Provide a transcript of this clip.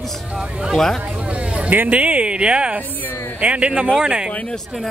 Black? Indeed, yes. And in the morning.